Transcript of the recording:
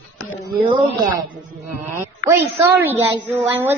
You guys' neck. Wait, sorry guys, so I was.